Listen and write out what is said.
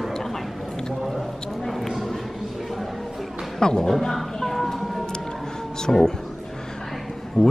Hello. So,